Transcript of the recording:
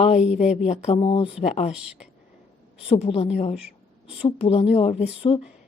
Ay ve yakamoz ve aşk. Su bulanıyor, su bulanıyor ve su.